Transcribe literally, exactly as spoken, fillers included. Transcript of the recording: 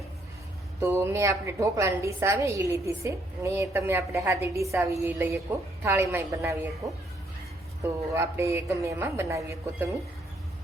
તો મેં આપણે ઢોકળાની ડીશ આવે એ લીધી છે ને તમે આપણે સાદી ડીશ આવી એ લઈ શકો, થાળીમાંય બનાવી શકો, તો આપણે ગમે એમાં બનાવી શકો તમે.